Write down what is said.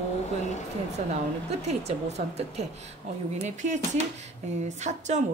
모근에서 나오는 끝에 있죠. 모선 끝에. 여기는 pH 4.5.